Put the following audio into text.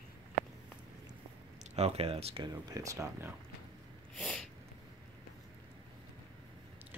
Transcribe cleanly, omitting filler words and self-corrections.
Okay, that's good. It'll hit stop now.